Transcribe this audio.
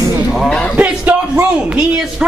Pitch dark room, he is.